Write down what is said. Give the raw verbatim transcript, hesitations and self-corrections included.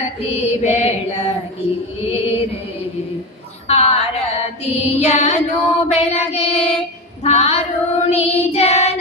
ಆರತಿ ಬೆಳಗೀರೆ, ಆರತಿಯನು ಬೆಳಗ್ಗೆ ಧಾರುಣಿ ಜನ.